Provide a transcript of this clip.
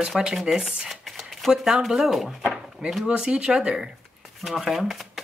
Watching this, put down below. Maybe we'll see each other. Okay?